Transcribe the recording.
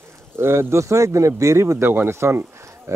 دوستا، یک دونه berry بود در افغانستان.